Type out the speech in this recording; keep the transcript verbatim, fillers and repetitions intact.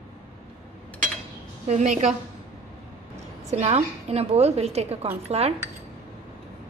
We'll make a, so now in a bowl we'll take a corn flour.